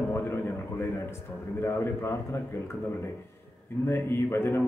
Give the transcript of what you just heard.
മോചനവും ഞങ്ങൾക്കുള്ളതിനായിട്ട് സ്തോത്രം. ഇന്ന് രാവിലെ പ്രാർത്ഥന കേൾക്കുന്നവരുടെ ഇന്ന് ഈ വചനം.